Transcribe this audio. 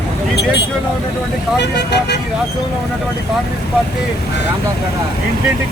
ఈ దేశంలో ఉన్నటువంటి కాంగ్రెస్ పార్టీ, ఈ రాష్ట్రంలో ఉన్నటువంటి కాంగ్రెస్ పార్టీ ఇంటింటికి.